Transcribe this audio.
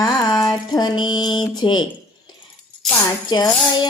નાથની જય. પાંચય.